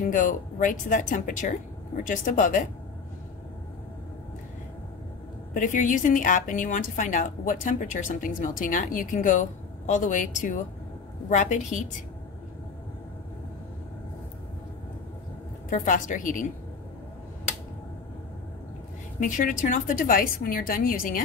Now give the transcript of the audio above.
Can go right to that temperature or just above it. But if you're using the app and you want to find out what temperature something's melting at, you can go all the way to rapid heat for faster heating. Make sure to turn off the device when you're done using it.